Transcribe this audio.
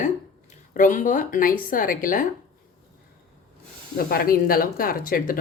ரொம்ப நைஸாக அரைக்கல. இதை பாருங்கள், இந்த அளவுக்கு அரைச்சி எடுத்துகிட்டு.